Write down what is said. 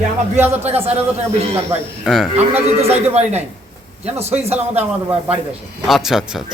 আমার 2000 টাকা 4000 টাকা বেশি লাগ ভাই। আমরা যেহেতু যাইতে পারি নাই, যেন সহি সালামতে আমাদের বাড়িতে আসে। আচ্ছা আচ্ছা।